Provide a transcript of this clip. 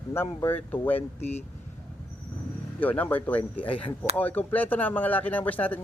Number 20. Yun, number 20. Ayan po. Okay, kompleto na ang mga lucky numbers natin.